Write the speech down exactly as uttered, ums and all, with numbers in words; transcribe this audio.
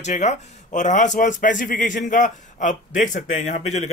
बचेगा। और रहा सवाल स्पेसिफिकेशन का, आप देख सकते हैं यहाँ पे जो लिखा।